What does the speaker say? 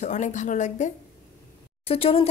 অনেক ভালো লাগবে। তো চলুন।